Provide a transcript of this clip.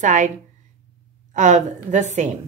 Side of the seam.